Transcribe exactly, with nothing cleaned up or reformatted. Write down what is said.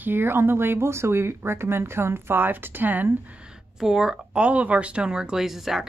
Here on the label, so we recommend cone five to ten for all of our stoneware glazes actually.